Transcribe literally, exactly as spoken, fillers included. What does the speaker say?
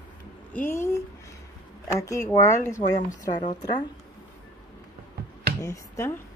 Y aquí igual les voy a mostrar otra. Esta.